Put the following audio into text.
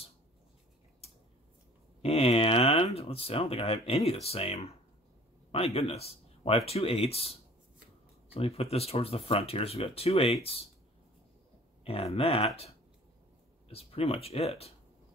And let's see, I don't think I have any of the same. My goodness. Well, I have 2 8s. So let me put this towards the front here. So we got 2 8s. And that is pretty much it.